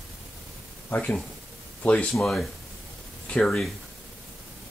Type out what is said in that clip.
I can place my carry.